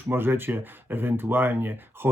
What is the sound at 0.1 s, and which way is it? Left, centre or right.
Speech, right.